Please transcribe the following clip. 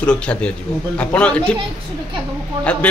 ସୁରକ୍ଷା ଦିଆଯିବ। ଆପଣ ଏଠି ସୁରକ୍ଷା ଦେବୁ।